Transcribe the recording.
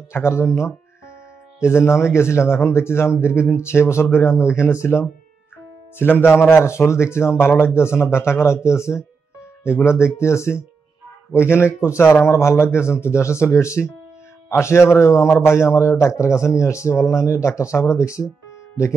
থাকার জন্য, এই জন্য আমি গেছিলাম। এখন দেখতেছি আমি দীর্ঘদিন 6 বছর ধরে আমি ওইখানে ছিলাম তো আমার আর শরীর দেখছিলাম ভালো লাগতেছে না, ব্যথা করাইতে আছে, এগুলো দেখতে আছি ওইখানে করছে, আর আমার ভালো লাগতেছে না, তো দেশে চলে এসেছি। আসি আবার আমার ভাই আমার ডাক্তারের কাছে নিয়ে আসছি, অনলাইনে ডাক্তার সাহেবরা দেখছি, দেখে।